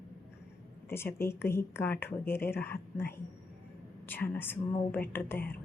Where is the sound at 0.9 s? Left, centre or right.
Centre.